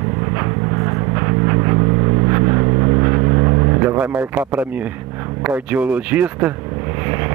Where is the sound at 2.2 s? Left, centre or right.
Right.